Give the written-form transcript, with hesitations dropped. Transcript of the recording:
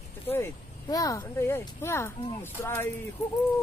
Ceto e. Ya. Andai e. Ya. Strike. Huhu.